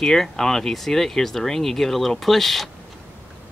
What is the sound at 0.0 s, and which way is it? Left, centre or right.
Speech, centre.